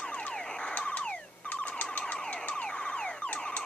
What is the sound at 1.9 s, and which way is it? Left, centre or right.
Emergency vehicle, left.